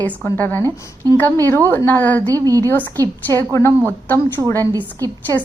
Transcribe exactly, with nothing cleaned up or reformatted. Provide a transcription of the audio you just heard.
చేసుకుంటారని. ఇంకా మీరు నాది వీడియో స్కిప్ చేయకుండా మొత్తం చూడండి. స్కిప్ చేస్తే.